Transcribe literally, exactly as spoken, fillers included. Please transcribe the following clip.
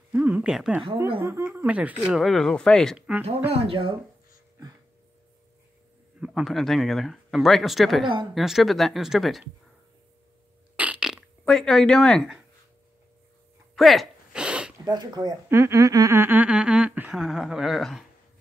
Mm, yeah, yeah. Hold on. Make a little, little face. Mm. Hold on, Joe. I'm putting the thing together. I'm breaking. Strip it. Hold on. You're gonna strip it. That. You're gonna strip it. Wait, what are you doing? Quit. Better quit. Mm mm mm mm mm mm mm.